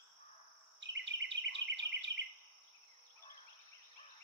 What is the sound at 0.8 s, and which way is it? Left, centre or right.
Insect, right.